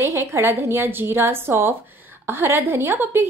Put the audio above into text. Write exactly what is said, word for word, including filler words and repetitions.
हैं खड़ा धनिया, जीरा, सौंफ, हरा धनिया, आप अपने।